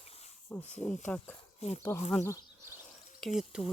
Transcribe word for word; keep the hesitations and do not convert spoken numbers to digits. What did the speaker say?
Ось він так непогано квітує.